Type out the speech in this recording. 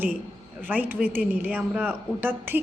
Right ওয়েতে নিলে আমরা ওটার থেকে।